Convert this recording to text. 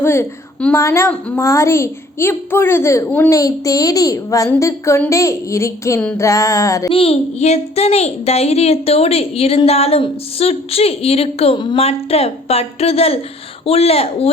மனம் மாறி இப்பொழுது உன்னை தேடி வந்து கொண்டே இருக்கின்றார். நீ எத்தனை தைரியத்தோடு இருந்தாலும் சுற்றி இருக்கும் மற்ற பற்றுதல் உள்ள.